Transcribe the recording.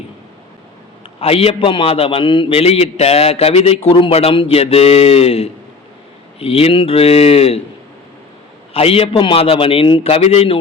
ஐயப்ப மாதவன் வெளியிட்ட கவிதை குறும்படம் எது? இன்று. ஐயப்ப மாதவனின் கவிதை.